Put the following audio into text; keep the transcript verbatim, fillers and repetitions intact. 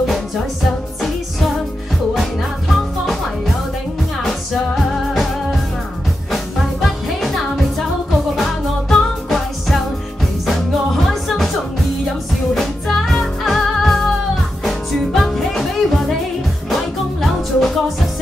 人在十指上，為那劏房唯有頂硬上。買不起那美酒，個個把我當怪獸。其實我開心，鍾意飲紹興酒。住不起比話你，為供樓做個濕。